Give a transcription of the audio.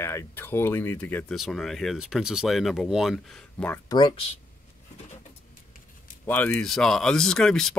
I totally need to get this one right here. This Princess Leia #1, Mark Brooks. A lot of these, this is going to be